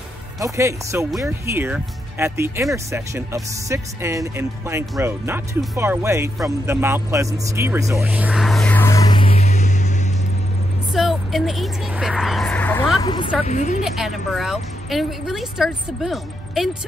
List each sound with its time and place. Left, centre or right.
0.4 s speech: centre; by 9.8 s left
10.9 s speech: centre
13.0 s speech: centre
13.5 s speech: left
13.8 s a woman's voice: centre